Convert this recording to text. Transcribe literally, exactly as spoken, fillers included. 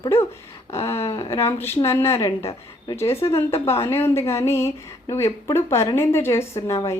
అప్పుడు రామకృష్ణ అన్నారంట, నువ్వు చేసేదంతా బాగానే ఉంది కానీ నువ్వు ఎప్పుడు పరనింద చేస్తున్నావా?